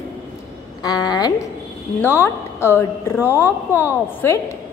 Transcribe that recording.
And not a drop of it.